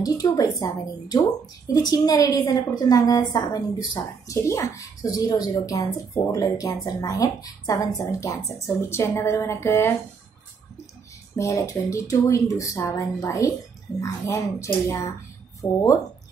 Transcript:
22 by 7 into, இது சின்ன radius என்ன கொடுத்துருந்தாங்க? 7 இன்டூ 7, சரியா? ஸோ 0 0 கேன்சல், ஃபோரில் இது cancel, 9 7 7 cancel. So மிச்சம் என்ன வரும் எனக்கு? மேலே 22 into 7 by 9, சரியா? ஃபோர்.